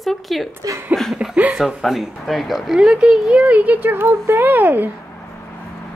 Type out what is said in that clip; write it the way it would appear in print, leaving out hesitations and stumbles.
So cute. So funny. There you go, dude. Look at you, you get your whole bed.